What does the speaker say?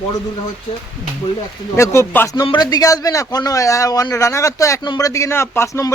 বড় দুর্গা হচ্ছে বললে এক 5 নম্বরের দিকে আসবে না কোনো রানাঘাট তো 1 নম্বরের দিকে না 5 নম্বর।